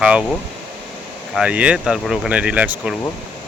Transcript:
খাওয়াবো, খাইয়ে তারপরে ওখানে রিল্যাক্স করব।